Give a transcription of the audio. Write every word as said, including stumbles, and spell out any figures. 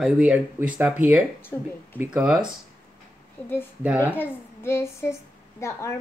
Why we are we stop here? Too big. Because This The- because this is the arm.